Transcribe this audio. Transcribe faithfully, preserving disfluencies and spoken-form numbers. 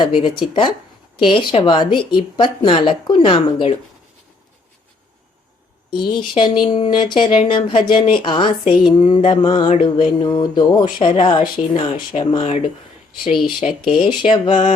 ವಿರಚಿತ ಕೇಶವಾದಿ ಇಪ್ಪತ್ನಾಲ್ಕು ನಾಮಗಳು. ಈಶ ನಿನ್ನ ಚರಣ ಭಜನೆ ಆಸೆಯಿಂದ ಮಾಡುವೆನು, ದೋಷ ರಾಶಿ ನಾಶ ಮಾಡು ಶ್ರೀಶ ಕೇಶವ.